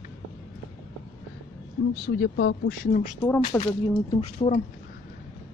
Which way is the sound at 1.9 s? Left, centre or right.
Left.